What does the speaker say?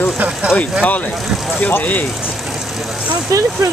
Oi, Charlie.